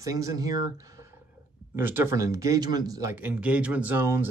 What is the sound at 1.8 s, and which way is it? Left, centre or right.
Speech, centre.